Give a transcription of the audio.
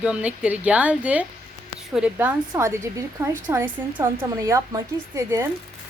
Gömlekleri geldi. Şöyle ben sadece birkaç tanesinin tanıtımını yapmak istedim.